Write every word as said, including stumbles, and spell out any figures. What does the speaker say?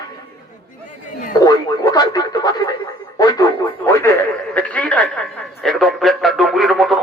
ওই কোথায় দেখতে পাচ্ছি না? ওই তো, ওই দে, দেখছি না, একদম পেটটা ডুংরির মতন।